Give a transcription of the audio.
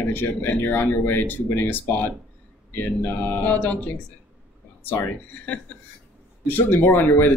Championship, and you're on your way to winning a spot in. Well, don't jinx it. Well, sorry. You're certainly more on your way.